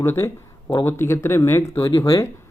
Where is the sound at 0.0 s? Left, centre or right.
Left.